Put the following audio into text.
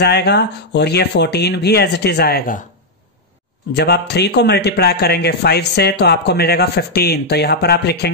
आएगा और ये 14 भी as it is आएगा। जब आप 3 को मल्टीप्लाई करेंगे 5 से तो आपको मिलेगा 15, तो यहाँ पर आप लिखेंगे।